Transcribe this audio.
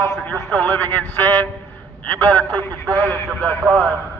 And you're still living in sin, you better take advantage of that time.